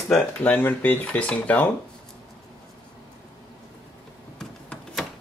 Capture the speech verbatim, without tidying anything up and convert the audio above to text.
The alignment page facing down.